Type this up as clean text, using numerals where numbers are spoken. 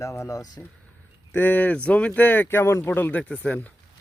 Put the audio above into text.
ভালো আছি। তে জমিতে কেমন পটল দেখতেছেন?